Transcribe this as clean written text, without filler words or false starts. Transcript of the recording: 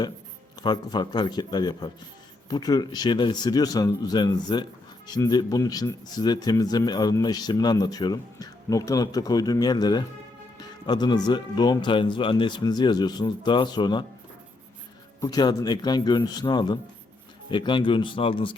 Farklı farklı hareketler yapar. Bu tür şeyler hissediyorsanız üzerinize, şimdi bunun için size temizleme arınma işlemini anlatıyorum. Nokta nokta koyduğum yerlere adınızı, doğum tarihinizi ve anne isminizi yazıyorsunuz. Daha sonra bu kağıdın ekran görüntüsünü alın. Ekran görüntüsünü aldığınız